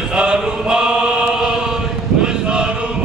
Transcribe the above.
Zarubaj.